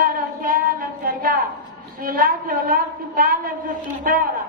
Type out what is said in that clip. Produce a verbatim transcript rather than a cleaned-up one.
Ροχαία ελευθεριά, ψηλά κι ολόρθη πάλεψε στην χώρα.